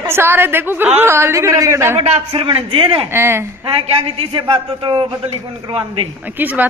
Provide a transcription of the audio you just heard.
सारे देखो कर हाल ही कर। बड़ा अफसर बन जे ने। हैं, क्या की से बात तो बदली कौन करवांदे? किस बात?